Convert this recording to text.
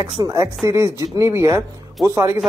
X series जितनी भी है वो सारी की सारी।